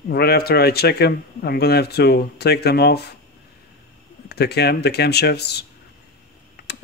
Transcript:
Right after I check them, I'm gonna have to take them off the camshafts.